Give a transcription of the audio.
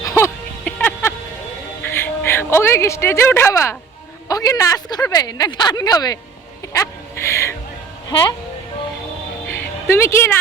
ওকে কি স্টেজে উঠাবা? ওকে নাচ করবে না গান গাবে? হ্যাঁ, তুমি কি?